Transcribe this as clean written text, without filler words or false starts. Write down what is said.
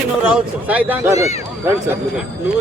నువ్వు రావచ్చు. రండి సార్.